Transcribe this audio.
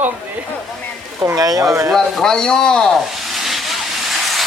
กงไง คอยเคลื่อนคอยย่อ